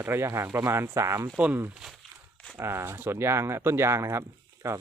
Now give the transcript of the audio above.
ระยะห่างประมาณ 3 ต้น สวนยางนะต้นยางนะครับ ก็